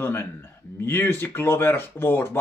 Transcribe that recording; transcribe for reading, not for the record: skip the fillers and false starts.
Music Lovers Award.